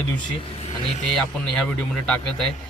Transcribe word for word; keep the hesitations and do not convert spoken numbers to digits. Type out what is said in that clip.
दिवशी आणि ते आपण ह्या व्हिडिओमध्ये टाकत आहे.